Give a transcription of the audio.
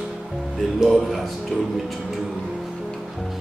The Lord has told me to do.